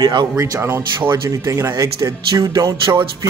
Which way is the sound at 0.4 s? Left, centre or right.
Right.